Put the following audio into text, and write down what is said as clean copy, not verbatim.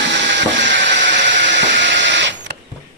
(no speech)